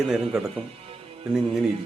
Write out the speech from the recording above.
നേരം കിടക്കും, പിന്നെ ഇങ്ങനെ ഇരിക്കും.